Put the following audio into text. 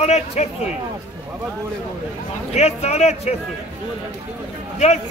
650, ये 650, ये।